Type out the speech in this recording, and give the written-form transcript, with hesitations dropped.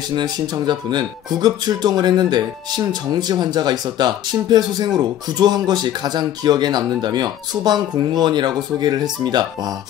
계시는 신청자분은 구급 출동을 했는데 심정지 환자가 있었다. 심폐소생으로 구조한 것이 가장 기억에 남는다며 소방공무원이라고 소개를 했습니다. 와,